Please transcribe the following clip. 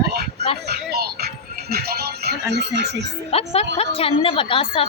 Bak. Anne seni çeksin. Bak bak bak kendine bak Asaf.